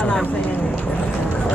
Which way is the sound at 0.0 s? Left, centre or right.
Left.